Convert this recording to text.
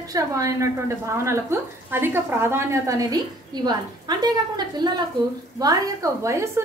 ప్రత్యక్షమైనటువంటి భావనలకు అధిక ప్రాధాన్యత అనేది ఇవ్వాలి. అంతేకాకుండా పిల్లలకు వారి యొక్క వయస్సు